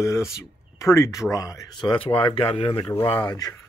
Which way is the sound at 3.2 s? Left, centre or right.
Left.